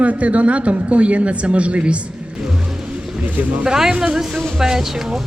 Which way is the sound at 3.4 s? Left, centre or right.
Right.